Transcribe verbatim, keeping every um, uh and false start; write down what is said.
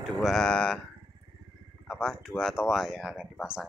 Dua apa dua toa yang akan dipasang.